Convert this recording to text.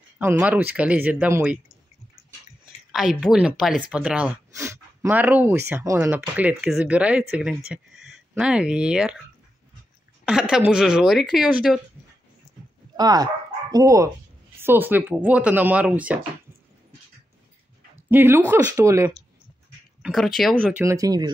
А он, Маруська, лезет домой. Ай, больно, палец подрала. Маруся. Вон она по клетке забирается, гляньте. Наверх. А там уже Жорик ее ждет. А, о, сослепу. Вот она, Маруся. Илюха, что ли? Короче, я уже в темноте не вижу.